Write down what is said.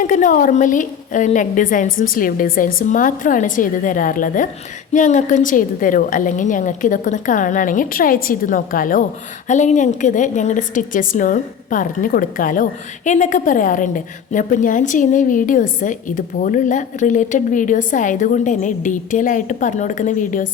ഞങ്ങൾക്ക് normally neck ഡിസൈൻസും sleeve ഡിസൈൻസും മാത്രമാണ് ചെയ്ത് തരാറുള്ളത്. ഞങ്ങൾക്കും ചെയ്തു തരുമോ, അല്ലെങ്കിൽ ഞങ്ങൾക്ക് ഇതൊക്കെ ഒന്ന് കാണുകയാണെങ്കിൽ ട്രൈ ചെയ്ത് നോക്കാമല്ലോ, അല്ലെങ്കിൽ ഞങ്ങൾക്കിത് ഞങ്ങളുടെ സ്റ്റിച്ചസിനോടും പറഞ്ഞു കൊടുക്കാമല്ലോ എന്നൊക്കെ പറയാറുണ്ട്. അപ്പോൾ ഞാൻ ചെയ്യുന്ന വീഡിയോസ് ഇതുപോലുള്ള റിലേറ്റഡ് വീഡിയോസ് ആയതുകൊണ്ട് തന്നെ ഡീറ്റെയിൽ ആയിട്ട് പറഞ്ഞു കൊടുക്കുന്ന വീഡിയോസ്.